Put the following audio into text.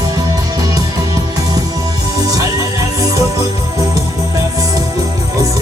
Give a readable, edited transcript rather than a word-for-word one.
잘났어도 못났어도.